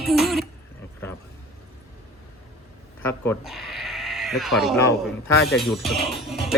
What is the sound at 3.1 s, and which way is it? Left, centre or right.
Speech, centre.